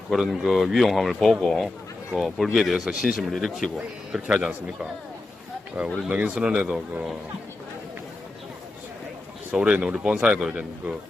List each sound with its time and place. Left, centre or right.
0.3 s a man's voice: centre
6.1 s speech: right
9.5 s a man's voice: centre